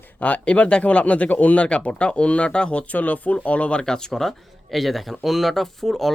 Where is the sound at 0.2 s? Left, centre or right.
Left.